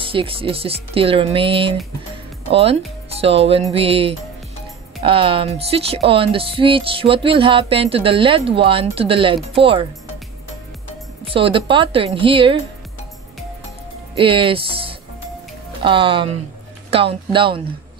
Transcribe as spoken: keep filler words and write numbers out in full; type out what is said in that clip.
Six is still remain on. So when we um, switch on the switch, what will happen to the L E D one to the L E D four? So the pattern here is um, countdown.